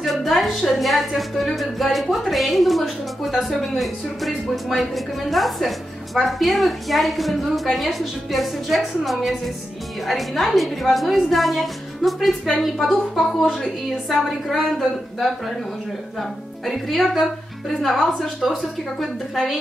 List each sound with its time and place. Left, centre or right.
0.0 s a woman's voice: centre